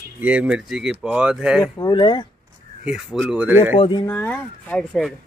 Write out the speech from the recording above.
ये मिर्ची की पौध है, ये फूल है, ये फूल उधर ये पुदीना है साइड साइड।